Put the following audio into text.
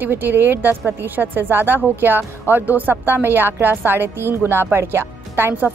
Positivity rate 10% से ज्यादा हो गया और 2 सप्ताह में यह आंकड़ा 3.5 गुना बढ़ गया। Times of.